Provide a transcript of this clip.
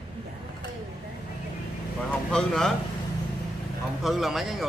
Rồi hòm thư nữa. Hòm thư là mấy cái người.